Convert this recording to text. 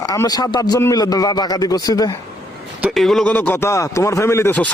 আমরা 7-8 জন মিলে ডাকাতি করছি দে। তো এগুলো কোনো কথা? তোমার ফ্যামিলিতে।